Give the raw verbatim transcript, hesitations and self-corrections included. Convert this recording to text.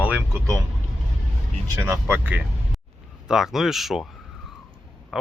Малим кутом, інший навпаки. Так, ну і що?